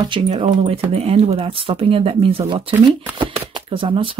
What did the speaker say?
Watching it all the way to the end without stopping it. That means a lot to me because I'm not supposed